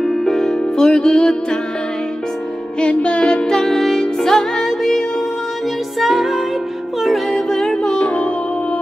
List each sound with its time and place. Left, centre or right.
0.0 s music: centre
2.8 s music: left
3.5 s music: centre
5.9 s music: centre
7.4 s music: centre